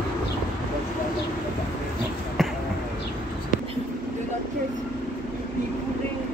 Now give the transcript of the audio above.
De notre caisse, il courait.